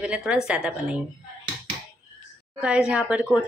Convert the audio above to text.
मैंने थोड़ा ज़्यादा बनाई हूँ। गाइस यहाँ पर।